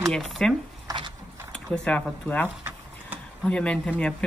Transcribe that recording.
PS, questa è la fattura. Ovviamente mi è appena